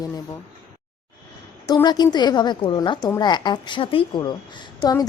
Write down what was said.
নেব। তোমরা কিন্তু এভাবে করো না, তোমরা একসাথেই করো। তো আমি